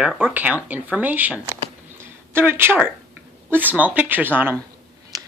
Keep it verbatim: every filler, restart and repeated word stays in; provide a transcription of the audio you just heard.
Or count information. They're a chart with small pictures on them.